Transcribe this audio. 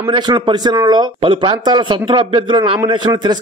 నామినేషన్ల పరిశీలనలో పలు ప్రాంతాల స్వతంత్ర అభ్యర్థుల నామినేషన్లు.